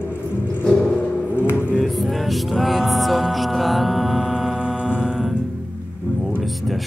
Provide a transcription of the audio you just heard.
Wo ist der Strand? Wo geht's zum Strand? Wo ist der